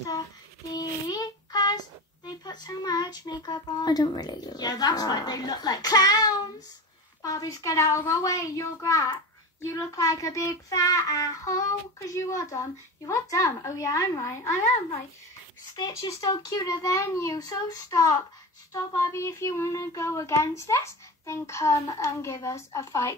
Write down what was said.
Because they put so much makeup on. I don't really give a Yeah, that's right. They look like clowns. Barbies, get out of our way, you're grat. You look like a big fat asshole, because you are dumb. You are dumb. Oh yeah, I'm right. I am right. Stitch is still cuter than you, so stop. Stop, Barbie, if you want to go against us, then come and give us a fight.